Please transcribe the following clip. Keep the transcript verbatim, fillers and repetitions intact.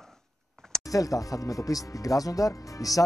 Η Θέλτα θα αντιμετωπίσει την Κράσνονταρ, η